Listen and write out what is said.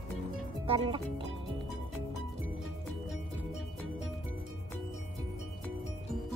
Con lắc.